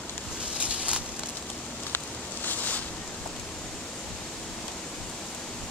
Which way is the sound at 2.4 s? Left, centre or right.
Left.